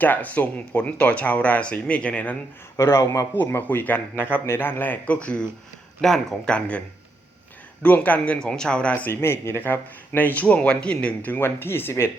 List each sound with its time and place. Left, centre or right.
0.0 s speech: left
2.7 s a man's voice: left
3.3 s a man's voice: left
5.1 s speech: centre
6.0 s speech: centre
6.5 s speech: centre
8.4 s speech: centre
9.2 s a man's voice: left
9.6 s speech: left; by 11.3 s centre
11.3 s a man's voice: left